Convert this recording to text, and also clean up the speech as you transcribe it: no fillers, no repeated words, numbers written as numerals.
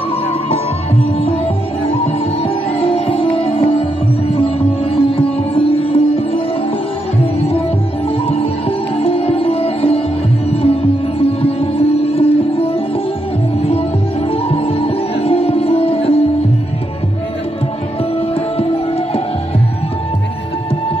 (no speech)